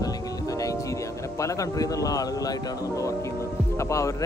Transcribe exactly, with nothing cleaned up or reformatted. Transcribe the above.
അല്ലെങ്കിൽ നൈജീരിയ, അങ്ങനെ പല കൺട്രിയിൽ നിന്നുള്ള ആളുകളായിട്ടാണ് നമ്മൾ വർക്ക് ചെയ്യുന്നത്. അപ്പോൾ അവരുടെ